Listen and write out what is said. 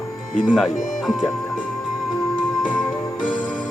린나이와 함께합니다.